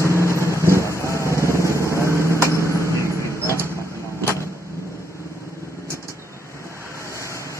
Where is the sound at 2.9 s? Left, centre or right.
Right.